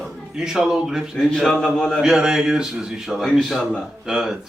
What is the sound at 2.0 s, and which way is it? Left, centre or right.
Speech, centre.